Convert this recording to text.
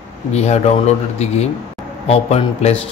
We have downloaded the game. Open Play.